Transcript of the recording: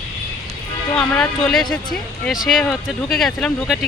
তো আমরা চলে এসেছি, এসে হচ্ছে ঢুকে গেছিলাম, ঢুকে।